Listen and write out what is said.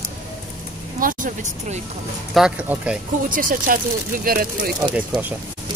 Może być trójkąt. Tak? Okej. Ku uciesze czatu wybiorę trójkąt. Okej, proszę.